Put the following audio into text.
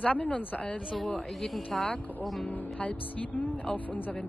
Sammeln uns also jeden Tag um 6:30 auf unseren